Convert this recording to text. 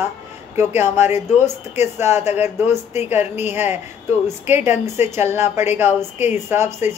क्योंकि हमारे दोस्त के साथ अगर दोस्ती करनी है तो उसके ढंग से चलना पड़ेगा, उसके हिसाब से।